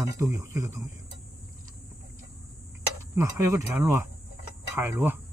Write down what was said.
都有这个东西。那还有个田螺，海螺。